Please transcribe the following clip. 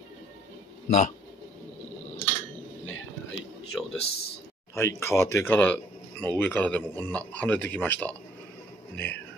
な。ね、はい、以上です。はい、革手からの上からでもこんな跳ねてきました。ね。